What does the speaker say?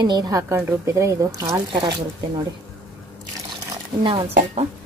ನೀರು ಹಾಕೊಂಡು ರುಬ್ಬಿದರೆ ಇದು ಹಾಲು ಥರ ಬರುತ್ತೆ ನೋಡಿ. ಇನ್ನೂ ಒಂದು ಸ್ವಲ್ಪ.